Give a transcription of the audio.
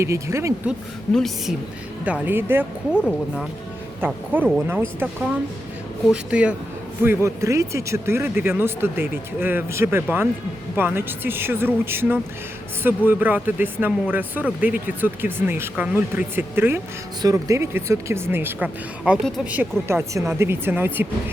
9 гривень, тут 0,7. Далі йде корона. Так, корона ось така. Коштує пиво 34,99. В ЖБ баночці, що зручно з собою брати десь на море, 49% знижка. 0,33, 49% знижка. А тут взагалі крута ціна. Дивіться на оці.